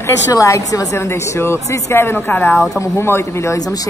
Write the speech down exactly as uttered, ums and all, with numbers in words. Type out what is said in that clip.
Deixa o like se você não deixou, se inscreve no canal, tamo rumo a oito milhões, vamos chegar.